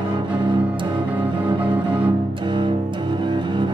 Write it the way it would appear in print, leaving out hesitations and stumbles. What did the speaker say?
(no speech)